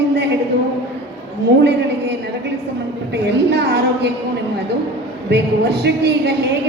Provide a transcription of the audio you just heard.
ಹಿಡಿದು ಮೂಳೆಗಳಿಗೆ, ನರಗಳಿಗೆ ಸಂಬಂಧಪಟ್ಟ ಎಲ್ಲ ಆರೋಗ್ಯಕ್ಕೂ ನಿಮ್ಮ ಅದು ಬೇಕು. ವರ್ಷಕ್ಕೆ ಈಗ ಹೇಗೆ.